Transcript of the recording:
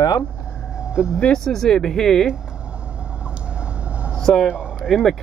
But this is it here. So in the